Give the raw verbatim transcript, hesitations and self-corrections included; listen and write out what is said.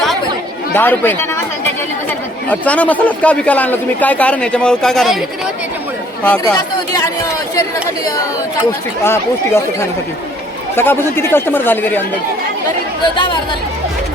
दहा रुपये. अ, चणा मसालाच का विकायला आणला तुम्ही? काय कारण आहे याच्यामागे? काय कारण आहे? हा का? आणि शरीरासाठी अं, पौष्टिक, हा, पौष्टिक असतं खाण्यासाठी. सकाळपासून किती कस्टमर झाले तरी अंदाज? तरी दहा बारा झाले.